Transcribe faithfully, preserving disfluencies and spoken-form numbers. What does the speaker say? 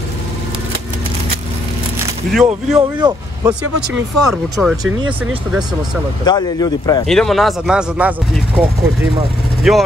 Vidi ovo, vidi ovo, vidi ovo. Pa sjebaće mi farbu, čoveče, nije se ništa desilo selete. Dalje, ljudi, pre. Idemo nazad, nazad, nazad. I koliko dima. Jo,